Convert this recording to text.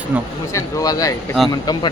હું છે ને જોવા જાય પછી મને કમ્ફર્ટ.